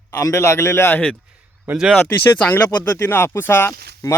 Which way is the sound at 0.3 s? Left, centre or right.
Left.